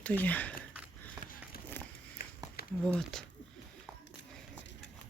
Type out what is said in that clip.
То є. Вот.